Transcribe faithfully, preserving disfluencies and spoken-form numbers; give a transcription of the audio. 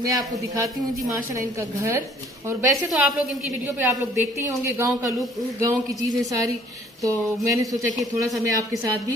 मैं आपको दिखाती हूँ जी माशाल्लाह इनका घर। और वैसे तो आप लोग इनकी वीडियो पे आप लोग देखते ही होंगे गांव का लुक, गांव की चीज़ें सारी, तो मैंने सोचा कि थोड़ा सा मैं आपके साथ भी।